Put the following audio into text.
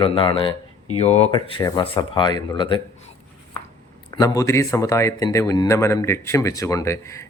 ഒന്നാണ് യോഗക്ഷേമ സഭ എന്നുള്ളത്. നമ്പൂതിരി സമുദായത്തിന്റെ ഉന്നമനം ലക്ഷ്യം വെച്ചുകൊണ്ട്